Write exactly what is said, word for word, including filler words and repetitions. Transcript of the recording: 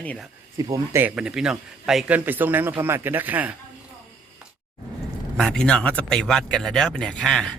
นี่แหละสิผมแตกบัดเนี่ยพี่น้อง ไปเกินไปส่งนางนพมาศกันนะค่ะ มาพี่น้องเขาจะไปวัดกันแล้วเด้อไปเนี่ยค่ะ